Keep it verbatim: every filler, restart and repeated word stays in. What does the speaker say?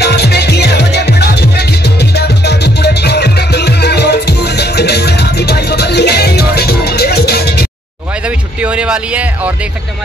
तो गाइस अभी छुट्टी होने वाली है और देख सकते हो।